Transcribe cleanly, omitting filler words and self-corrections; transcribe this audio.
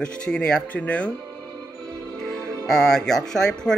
Tea in the afternoon. Yorkshire pudding.